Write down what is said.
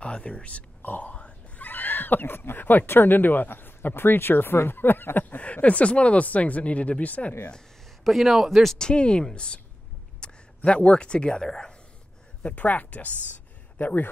others on. Like turned into a preacher from, it's just one of those things that needed to be said. Yeah. But you know, there's teams that work together, that practice, that